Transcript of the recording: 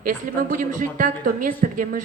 Если мы будем жить так, то место, где мы